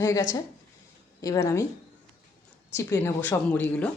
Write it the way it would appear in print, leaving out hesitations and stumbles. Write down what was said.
হয়ে গেছে, এবার আমি চিপিয়ে নেব সব মুড়িগুলো।